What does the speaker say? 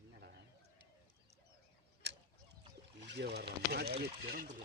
என்னடா இங்கே வர்ற மாட்டிய திறந்து.